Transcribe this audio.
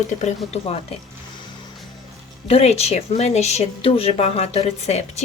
Приготувати. До речі, в мене ще дуже багато рецептів.